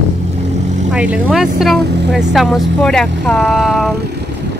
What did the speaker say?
Ahí les muestro, estamos por acá.